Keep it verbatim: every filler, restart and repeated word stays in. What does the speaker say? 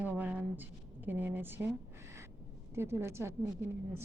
Orange কিনে এনেছে, তেঁতুলের চাটনি কিনে এনেছে।